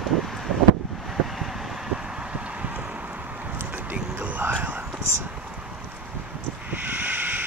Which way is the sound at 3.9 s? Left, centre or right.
Right.